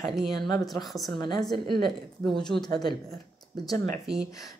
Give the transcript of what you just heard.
حاليا ما بترخص المنازل إلا بوجود هذا البئر، بتجمع فيه.